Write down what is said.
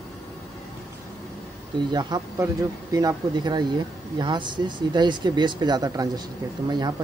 तो यहाँ पर जो पिन आपको दिख रहा है ये यहाँ से सीधा ही इसके बेस पे जाता है ट्रांजिस्टर के। तो मैं यहाँ पर